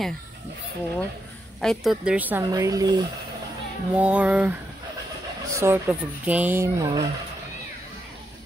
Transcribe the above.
Before, I thought there's some really more sort of a game or.